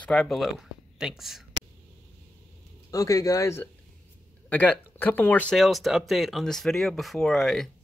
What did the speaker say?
Subscribe below. Thanks. Okay guys, I got a couple more sales to update on this video before I